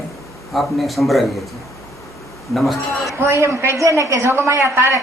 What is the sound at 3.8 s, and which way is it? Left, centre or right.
Speech, right.